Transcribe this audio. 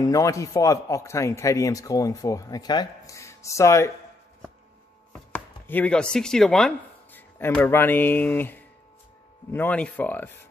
95 octane KTM's calling for, okay? So here we got 60 to 1, and we're running 95.